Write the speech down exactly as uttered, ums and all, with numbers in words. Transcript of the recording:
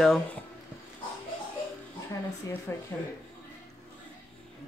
I'm trying to see if I can.